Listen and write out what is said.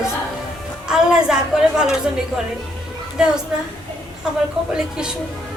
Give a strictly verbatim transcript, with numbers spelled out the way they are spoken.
আল্লাহ যা করে ভালোর জন্যই করে। দেখোস না আমার কপালে কি সুখ।